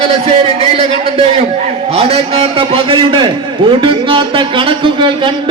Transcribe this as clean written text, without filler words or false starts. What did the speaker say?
നീലകണ്ഠന്റെയും അടങ്ങാത്ത പകയുടെ ഒടുങ്ങാത്ത കണക്കുകൾ കണ്ടു.